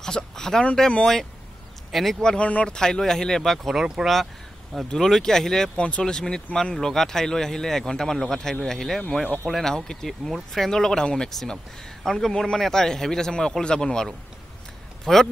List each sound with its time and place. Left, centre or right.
0.0 s a sound: centre
1.9 s speech: centre
2.2 s speech: left
2.7 s speech: centre
5.8 s speech: left
15.1 s speech: centre